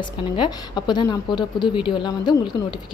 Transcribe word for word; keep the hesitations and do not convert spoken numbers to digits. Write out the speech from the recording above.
பண்ணுங்கள். அப்போ தான் நான் போடுற புது வீடியோலாம் வந்து உங்களுக்கு நோட்டிஃபிகேஷன்.